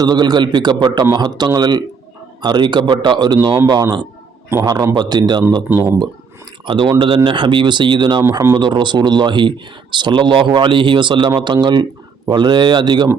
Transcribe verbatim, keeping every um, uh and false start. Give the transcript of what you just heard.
കൾ കൽപ്പിക്കപ്പെട്ട, മഹത്വങ്ങളിൽ അറിയിക്കപ്പെട്ട ഒരു നോമ്പാണ് മുഹറം പത്തിന്റെ അന്നത്തെ നോമ്പ്. അതുകൊണ്ട് തന്നെ ഹബീബ് സയ്യിദുന മുഹമ്മദ് റസൂലുള്ളാഹി സ്വല്ലല്ലാഹു അലൈഹി വസല്ലമ തങ്ങൾ വളരെയധികം.